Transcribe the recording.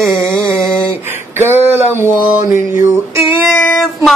Girl, I'm warning you, if my